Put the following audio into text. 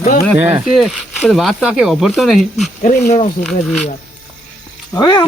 મને પછી વાત તો આખી વાપરતો નહીં. કરી નડો છોકરા જેવી વાત. હવે.